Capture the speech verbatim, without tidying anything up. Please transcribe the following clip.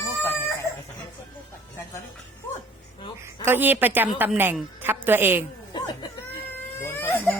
เก้าอี้ประจำตำแหน่งทับตัวเอง โดนเขา